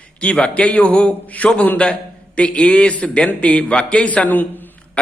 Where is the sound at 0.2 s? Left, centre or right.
Left.